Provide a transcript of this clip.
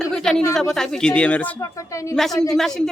টেনে নিয়ে যাবো তাই। কি দিয়ে মেরেছে? মেশিন।